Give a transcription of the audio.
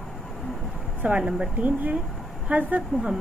सवाल नंबर 3 है, हज़रत मोहम्मद।